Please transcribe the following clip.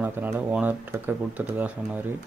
காரணத்தினால ஓனர் ட்ரக்கை கொடுத்துட்டு தான் சொன்னார்.